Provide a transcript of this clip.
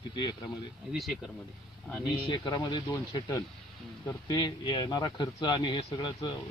किती एकरामध्ये? 20 एकरमध्ये. आणि 20 एकरामध्ये 200 टन. तर ते येणारा खर्च आणि हे सगळ्याच.